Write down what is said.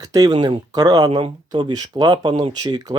Активним краном, тобі ж клапаном чи